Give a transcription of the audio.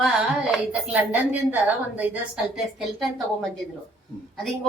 ಇದಕ್ ಲಂಡನ್ದಿಂದ ಒಂದು ಇದು ಸ್ಕೆಲ್ಟನ್ ತಗೊಂಬಂದಿದ್ರು. ಅದ್ ಹಿಂಗ.